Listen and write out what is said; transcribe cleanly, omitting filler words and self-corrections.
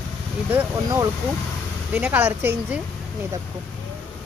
ഇത് ഒന്ന് ഒളുക്കും, ഇതിന്റെ കളർ ചേഞ്ച് നിതക്കും.